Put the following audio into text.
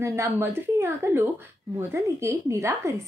ಮದುವೆಯಾಗಲು ಮೊದಲಿಗೆ ನಿರಾಕರಿಸಿದರು.